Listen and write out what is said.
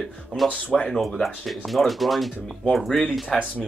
I'm not sweating over that shit. It's not a grind to me. What really tests me